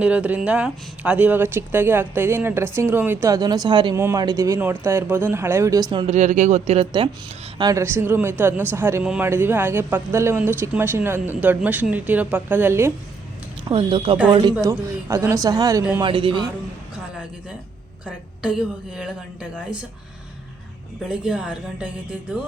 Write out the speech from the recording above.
ಇರೋದ್ರಿಂದ ಅದು ಇವಾಗ ಚಿಕ್ಕದಾಗೆ ಆಗ್ತಾಯಿದೆ. ಇನ್ನು ಡ್ರೆಸ್ಸಿಂಗ್ ರೂಮ್ ಇತ್ತು, ಅದನ್ನು ಸಹ ರಿಮೂವ್ ಮಾಡಿದ್ದೀವಿ. ನೋಡ್ತಾ ಇರ್ಬೋದು, ಹಳೆ ವೀಡಿಯೋಸ್ ನೋಡಿರೋರಿಗೆ ಗೊತ್ತಿರುತ್ತೆ. ಡ್ರೆಸ್ಸಿಂಗ್ ರೂಮ್ ಇತ್ತು, ಅದನ್ನು ಸಹ ರಿಮೂವ್ ಮಾಡಿದ್ದೀವಿ. ಹಾಗೆ ಪಕ್ಕದಲ್ಲೇ ಒಂದು ಚಿಕ್ಕ ಮಷಿನ್, ದೊಡ್ಡ ಮಷಿನ್ ಇಟ್ಟಿರೋ ಪಕ್ಕದಲ್ಲಿ ಒಂದು ಕಬೋರ್ಡ್ ಇತ್ತು, ಅದನ್ನು ಸಹ ರಿಮೂವ್ ಮಾಡಿದ್ದೀವಿ. 6:45 ಆಗಿದೆ ಕರೆಕ್ಟಾಗಿ. ಇವಾಗ 7 ಗಂಟೆ ಗಾಯ್ಸ್. ಬೆಳಗ್ಗೆ 6 ಗಂಟೆಗೆ ಎದ್ದಿದ್ದು.